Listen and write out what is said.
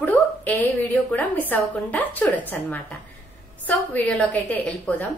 ఇప్పుడు ఏ వీడియో కూడా మిస్ అవ్వకుండా చూడొచ్చు అనమాట. సో వీడియోలోకి అయితే వెళ్ళిపోదాం.